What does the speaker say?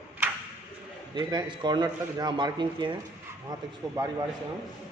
देख रहे हैं इस कॉर्नर तक जहाँ मार्किंग किए हैं वहाँ तक इसको बारी बारी से हम।